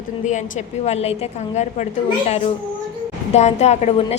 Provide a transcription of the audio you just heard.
అని చెప్పి వాళ్ళైతే కంగారు పడుతూ ఉంటారు. దాంతో అక్కడ ఉన్న.